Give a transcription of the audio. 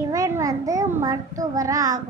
இவன் வந்து மருத்துவராக.